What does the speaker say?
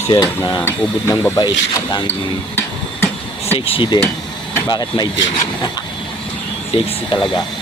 Sir na ubod ng mabait at ang sexy din. Bakit may din? Sexy talaga.